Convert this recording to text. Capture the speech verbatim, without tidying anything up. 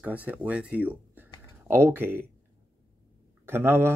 Discuss it with you. Okay, Kamala.